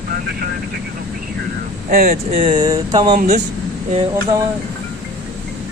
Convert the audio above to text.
Ben de şu an 58.2 görüyorum. Evet, tamamdır. O zaman.